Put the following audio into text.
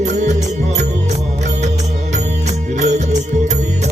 ভগবান। রঘুপতি।